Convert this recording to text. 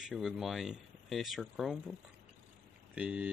With my Acer Chromebook, the